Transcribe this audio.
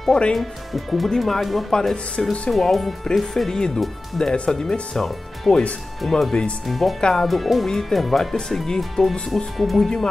Porém, o cubo de magma parece ser o seu alvo preferido dessa dimensão, pois, uma vez invocado, o Wither vai perseguir todos os cubos de